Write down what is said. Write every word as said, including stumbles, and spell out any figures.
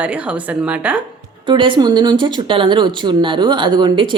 House అనమాట. Two days ముందు నుంచే చుట్టాలందరూ వచ్చి ఉన్నారు. అదిగోండి.